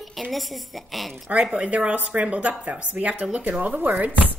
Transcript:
And this is the end. All right, but they're all scrambled up though, so we have to look at all the words.